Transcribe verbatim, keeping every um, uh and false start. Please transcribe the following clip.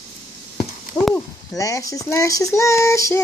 Ooh, lashes, lashes, lashes.